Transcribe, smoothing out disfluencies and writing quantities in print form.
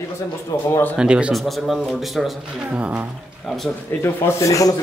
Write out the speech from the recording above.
90% বস্তু অসমৰ আছে, 90%। 10% মান নৰ্থ ইষ্টৰ আছে। তাৰপিছত এইটো ফাৰ্ষ্ট টেলিফোন আছিল।